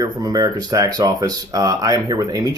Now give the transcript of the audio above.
Here from America's Tax Office. I am here with Amy.